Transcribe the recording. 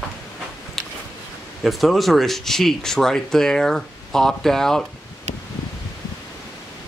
If those are his cheeks right there, popped out,